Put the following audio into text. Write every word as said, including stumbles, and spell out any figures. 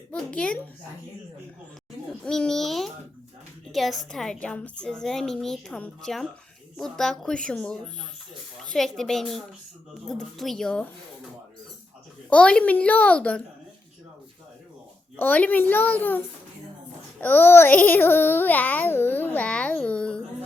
Bugün mini göstereceğim size. Mini tanıtacağım. Bu da kuşumuz. Sürekli beni gıdıklıyor. Oğlum ünlü oldun. Oğlum ünlü oldun. Oy, oo, au, au.